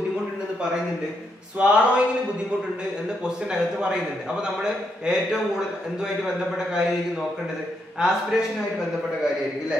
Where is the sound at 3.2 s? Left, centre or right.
Centre.